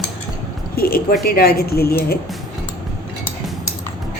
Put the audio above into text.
ही एक वाटी डाळ घेतलेली आहे.